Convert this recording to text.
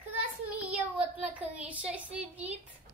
Змея вот на крыше сидит.